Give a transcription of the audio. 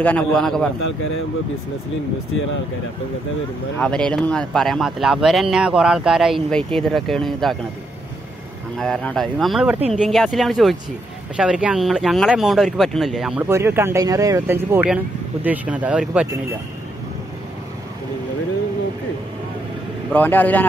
തന്നെ പോവാന്നൊക്കെ പറഞ്ഞു. ആൾക്കാരെ ബിസിനസ്സിൽ ഇൻവെസ്റ്റ് ചെയ്യുന്ന ആൾക്കാർ, അപ്പൊ ഇങ്ങനത്തെ വരുമാനം അവരേലൊന്നും പറയാൻ മാത്രമില്ല. അവരെന്നെ കുറേ ആൾക്കാരെ ഇൻവൈറ്റ് ചെയ്തിട്ടൊക്കെയാണ് ഇതാക്കണത്. അങ്ങനെ കാരണം നമ്മൾ ഇവിടുത്തെ ഇന്ത്യൻ ഗ്യാസിൽ ഞങ്ങൾ ചോദിച്ചു, പക്ഷെ അവർക്ക് ഞങ്ങളെ എമൗണ്ട് അവർക്ക് പറ്റണില്ല. നമ്മളിപ്പോൾ ഒരു കണ്ടെയ്നർ 75 കോടിയാണ് ഉദ്ദേശിക്കുന്നത്, അത് അവർക്ക് പറ്റണില്ല. നിങ്ങളൊരു നോക്ക്. ബ്രോന്റെ അറിവിൽ.